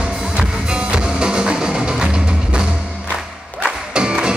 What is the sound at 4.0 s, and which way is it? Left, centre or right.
Music, centre.